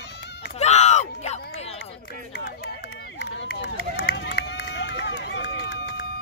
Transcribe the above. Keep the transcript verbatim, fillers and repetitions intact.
Go! Go!